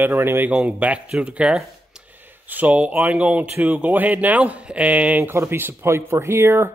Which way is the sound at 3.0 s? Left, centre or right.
Right.